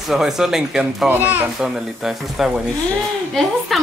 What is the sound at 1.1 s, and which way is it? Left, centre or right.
Speech, right.